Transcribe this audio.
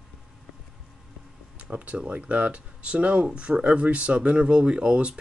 Up to like that. So now for every subinterval, we always